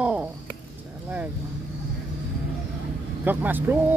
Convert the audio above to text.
Celeng. Gok Mas Bro.